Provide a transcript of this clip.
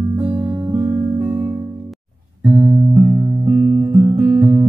(no speech)